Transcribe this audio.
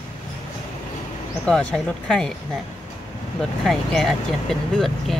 แล้วก็ใช้ลดไข้นะ ลดไข้แก้อาเจียนเป็นเลือดแก้